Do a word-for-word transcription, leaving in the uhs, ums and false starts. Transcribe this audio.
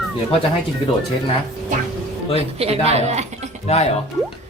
เดี๋ยวพ่อจะให้กินกระโดดเช็คนะ จ้ะ เฮ้ย ได้เหรอ ได้เหรอ